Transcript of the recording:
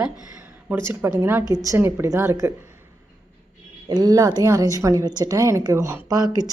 முடிச்சுட்டு பார்த்தீங்கன்னா கிச்சன் இப்படி தான் இருக்குது. எல்லாத்தையும் அரேஞ்ச் பண்ணி வச்சுட்டேன். எனக்கு அப்பா கிச்சன்.